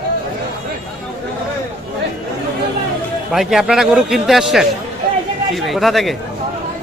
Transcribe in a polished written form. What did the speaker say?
ভাই, কি আপনারা গরু কিনতে আসছেন? কোথা থেকে?